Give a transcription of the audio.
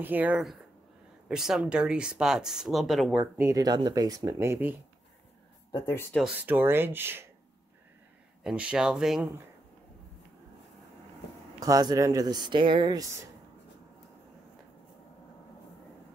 Here, there's some dirty spots, a little bit of work needed on the basement maybe. But there's still storage and shelving. Closet under the stairs.